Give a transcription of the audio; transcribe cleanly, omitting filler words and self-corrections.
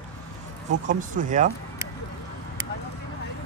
Wo kommst du her?